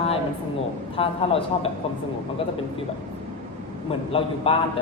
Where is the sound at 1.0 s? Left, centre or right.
Centre.